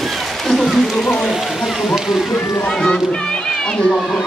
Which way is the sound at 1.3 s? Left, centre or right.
Centre.